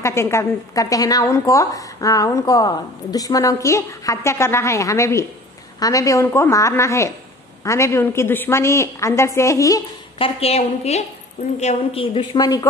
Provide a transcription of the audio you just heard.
हरकतें करते हैं ना, उनको दुश्मनों की हत्या करना है। हमें भी उनको मारना है। हमें भी उनकी दुश्मनी अंदर से ही करके उनकी दुश्मनी को।